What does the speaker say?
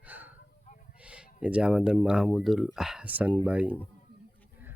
এই যে আমাদের মাহমুদুল হাসান ভাই।